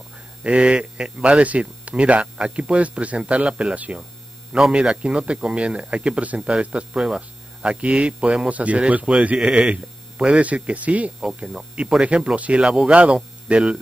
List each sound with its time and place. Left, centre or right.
0.4 s speech: centre
4.6 s speech: centre
5.0 s speech: centre